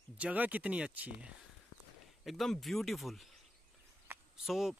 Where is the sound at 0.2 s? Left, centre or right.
Right.